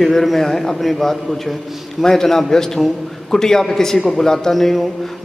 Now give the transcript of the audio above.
शिविर में आए, अपनी बात पूछें। मैं इतना व्यस्त हूँ, कुटिया पे किसी को बुलाता नहीं हूँ।